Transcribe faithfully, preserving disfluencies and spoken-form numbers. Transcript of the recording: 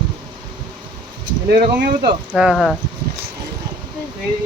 এরকমই হবে তো? হ্যাঁ হ্যাঁ। এই।